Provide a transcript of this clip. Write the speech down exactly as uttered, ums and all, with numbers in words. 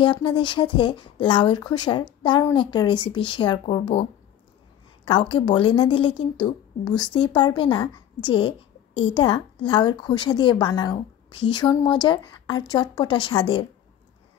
আপনাদের সাথে লাউয়ের খোসার দারুণ একটা রেসিপি শেয়ার করব। কাউকে বলে না দিলে কিন্তু বুঝতেই পারবে না যে এটা লাউয়ের খোসা দিয়ে বানানো। ভীষণ মজার আর চটপটা স্বাদের।